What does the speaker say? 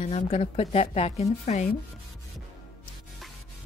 And I'm going to put that back in the frame.